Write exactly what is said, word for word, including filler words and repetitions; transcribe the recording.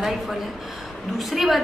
ही फल है। दूसरी बात।